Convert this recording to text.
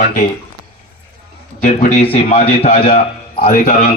వంటి జెడ్పీటీసీ మాజీ తాజా అధికారులను.